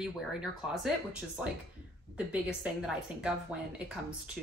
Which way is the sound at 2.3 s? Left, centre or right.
Centre.